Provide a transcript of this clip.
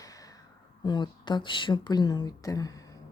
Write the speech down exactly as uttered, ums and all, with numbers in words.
От, так що пильнуйте.